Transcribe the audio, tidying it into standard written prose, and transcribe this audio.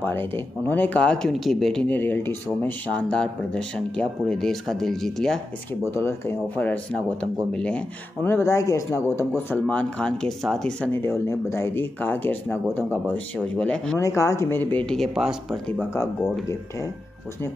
पा रहे थे। उन्होंने कहा कि उनकी बेटी ने रियलिटी शो में शानदार प्रदर्शन किया, पूरे देश का दिल जीत लिया। इसकी बदौलत कई ऑफर अर्चना गौतम को मिले हैं। उन्होंने बताया कि अर्चना गौतम को सलमान खान के साथ ही सनी देओल ने बधाई दी। कहा कि अर्चना गौतम का भविष्य उज्जवल है। उन्होंने कहा कि मेरी बेटी के पास प्रतिभा का गॉड गिफ्ट है, उसने।